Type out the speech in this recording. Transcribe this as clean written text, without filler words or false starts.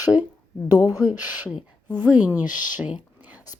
Довгий ши, винісши.